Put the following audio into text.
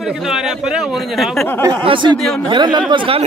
آ رہا پر ہن جناب۔ اسی یار نال بس گل۔